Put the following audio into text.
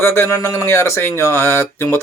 Pag ganun ang nangyari sa inyo at yung motor